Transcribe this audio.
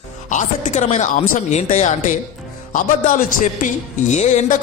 ఆసక్తికరమైన అంశం ఏంటయ్యా అంటే, అబద్ధాలు చెప్పి ఏ ఎండ.